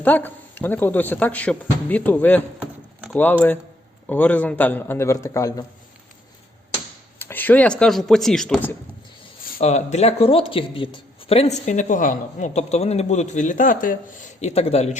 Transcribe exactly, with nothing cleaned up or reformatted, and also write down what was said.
Так, вони кладуться так, щоб біту ви клали горизонтально, а не вертикально. Що я скажу по цій штуці? Для коротких біт, в принципі, непогано. Ну, тобто вони не будуть вилітати і так далі.